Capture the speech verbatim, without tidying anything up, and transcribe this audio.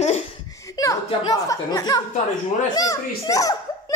No, Non ti abbattere, non ti buttare giù, non essere triste. No.